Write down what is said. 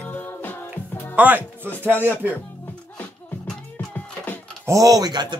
All right, so let's tally up here. Oh, we got the